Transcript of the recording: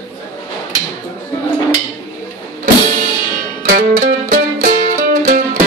(no speech)